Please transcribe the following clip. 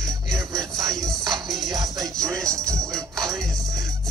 Every time you see me, I stay dressed to impress.